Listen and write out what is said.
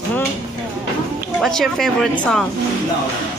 What's your favorite song?